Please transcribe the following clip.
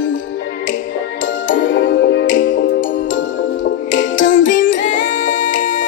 Don't be mad.